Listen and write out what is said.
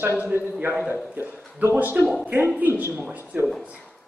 下に連れてってやりたい時は、どうしても現金注文が必要なんです。